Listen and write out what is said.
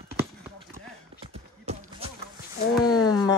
Oh my.